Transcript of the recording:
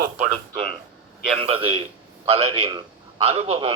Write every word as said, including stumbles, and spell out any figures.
படுத்தும் என்பது பலரின் அனுபவம்.